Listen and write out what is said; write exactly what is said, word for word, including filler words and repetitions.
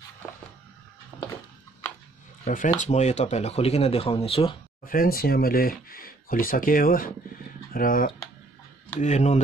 र friends, म यो तपाईहरुलाई खोलिकन देखाउने छु। फ्रेन्ड्स, यहाँ मैले खोलिसकेँ हो र हेर्नु।